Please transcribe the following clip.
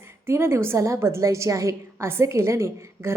3 दिवसाला बदलायची आहे. असं केल्याने.